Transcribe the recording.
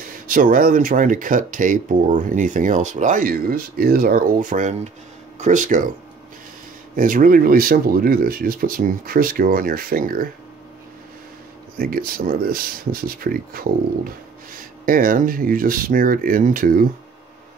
So rather than trying to cut tape or anything else, what I use is our old friend Crisco. And it's really, really simple to do this. You just put some Crisco on your finger. Let me get some of this. This is pretty cold. And you just smear it into